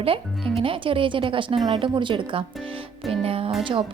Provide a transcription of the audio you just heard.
ഇങ്ങനെ ചെറിയ ചെറിയ കഷ്ണങ്ങളായിട്ട് മുറിച്ചെടുക്കാം. പിന്നെ.